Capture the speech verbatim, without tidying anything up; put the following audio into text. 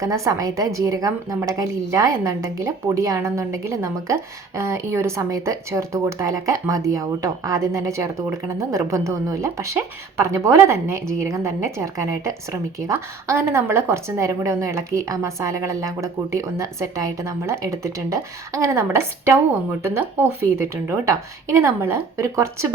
സമയത്ത് ജീരകം നമ്മുടെ കയ്യിലില്ല എന്നുണ്ടെങ്കിൽ, പൊടിയാണെന്നുണ്ടെങ്കിൽ നമുക്ക് ഈ ഒരു സമയത്ത് ചേർത്ത് കൊടുത്താലൊക്കെ മതിയാവും കേട്ടോ. ആദ്യം തന്നെ ചേർത്ത് കൊടുക്കണമെന്ന് നിർബന്ധമൊന്നുമില്ല. പക്ഷേ പറഞ്ഞ പോലെ തന്നെ ജീരകം തന്നെ ചേർക്കാനായിട്ട് ശ്രമിക്കുക. അങ്ങനെ നമ്മൾ കുറച്ച് നേരം കൂടെ ഒന്ന് ഇളക്കി ആ മസാലകളെല്ലാം കൂടെ കൂട്ടി ഒന്ന് സെറ്റായിട്ട് നമ്മൾ എടുത്തിട്ടുണ്ട്. അങ്ങനെ നമ്മുടെ സ്റ്റൗ അങ്ങോട്ടൊന്ന് ഓഫ് ചെയ്തിട്ടുണ്ട് കേട്ടോ. ഇനി നമ്മൾ ഒരു കുറച്ച്